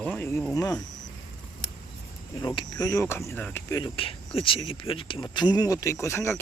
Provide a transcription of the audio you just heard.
여기 보면 이렇게 뾰족합니다. 이렇게 뾰족해. 끝이 이렇게 뾰족해. 뭐 둥근 것도 있고 삼각.